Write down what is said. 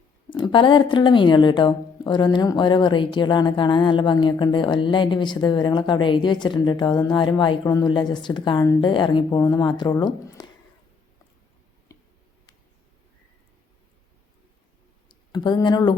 പലതരത്തിലുള്ള മീനുകൾ കേട്ടോ. ഓരോന്നിനും ഓരോ വെറൈറ്റികളാണ്. കാണാൻ നല്ല ഭംഗിയൊക്കെ ഉണ്ട്. എല്ലാം അതിന്റെ വിശദ വിവരങ്ങളൊക്കെ അവിടെ എഴുതി വെച്ചിട്ടുണ്ട് കേട്ടോ. അതൊന്നും ആരും വായിക്കണമൊന്നുമില്ല, ജസ്റ്റ് ഇത് കണ്ട് ഇറങ്ങിപ്പോകണമെന്ന് മാത്രമേ ഉള്ളൂ. അപ്പോൾ ഇങ്ങനെ ഉള്ളു.